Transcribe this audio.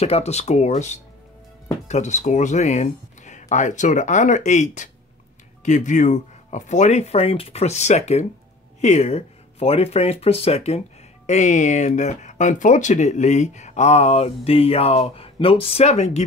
Check out the scores, because the scores are in. All right, so the Honor 8 give you a 40 frames per second here, 40 frames per second. And unfortunately, the Note 7 give